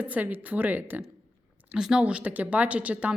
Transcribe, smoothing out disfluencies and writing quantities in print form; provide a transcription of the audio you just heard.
Це відтворити. Знову ж таки, бачачи там,